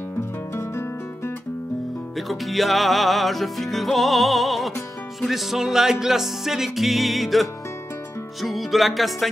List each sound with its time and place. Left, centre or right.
0.6 s music: left
2.1 s music: centre